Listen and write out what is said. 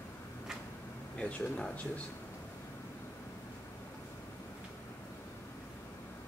at your notches.